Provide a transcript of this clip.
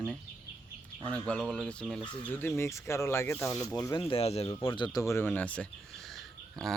অনেক ভালো ভালো কিছু মেল আছে। যদি মিক্স কারো লাগে তাহলে বলবেন, দেওয়া যাবে, পর্যাপ্ত পরিমাণে আছে।